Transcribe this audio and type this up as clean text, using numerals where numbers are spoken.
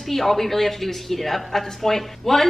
All we really have to do is heat it up at this point. 1